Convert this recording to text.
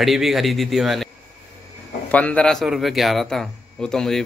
घड़ी भी खरीदी थी मैंने, 1500 रुपये क्या आ रहा था वो तो मुझे।